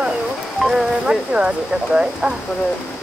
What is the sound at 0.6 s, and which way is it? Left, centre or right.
Speech, centre.